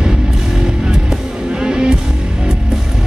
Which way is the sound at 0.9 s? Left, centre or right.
Centre.